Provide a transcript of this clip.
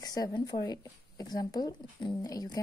7, for example, you can.